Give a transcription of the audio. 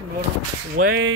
Way.